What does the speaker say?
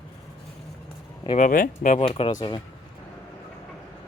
এভাবে ব্যবহার করা যাবে।